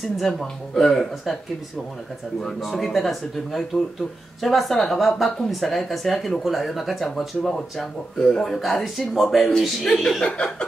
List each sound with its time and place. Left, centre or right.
0.3 s speech: centre
2.4 s a woman's voice: centre
10.2 s speech: centre